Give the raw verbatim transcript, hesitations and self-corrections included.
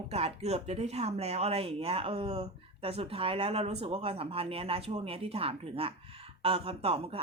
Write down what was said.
อกาสเกือบจะได้ทำแล้วอะไรอย่างเงี้ยเออ แต่สุดท้ายแล้วเรารู้สึกว่าความสัมพันธ์เนี้ยนะช่วงเนี้ยที่ถามถึงอะ เออคำตอบมันก็